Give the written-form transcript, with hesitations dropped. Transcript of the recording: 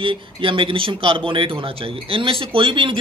या magnesium carbonate होना चाहिए। इनमें से कोई भी।